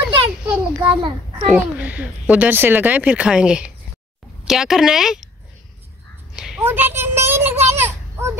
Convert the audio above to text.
उधर से लगाना, खाएंगे। उधर से लगाएं फिर खाएंगे। क्या करना है? उधर से नहीं लगाना।